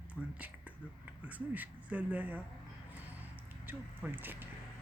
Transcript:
Ponçik tadı var. Baksana şu güzelliğe ya. Çok ponçik.